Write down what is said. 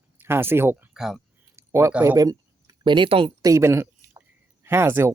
546 ครับ โอ้ แล้วก็ เป็นนี้ต้องตีเป็น546